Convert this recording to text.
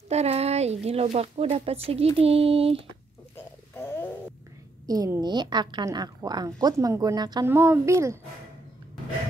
Tara, ini lobakku dapat segini. Ini akan aku angkut menggunakan mobil.